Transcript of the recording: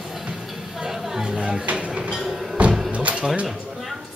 We'll no fire.